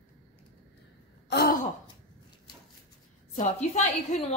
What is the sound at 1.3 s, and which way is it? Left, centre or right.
Gasp, left.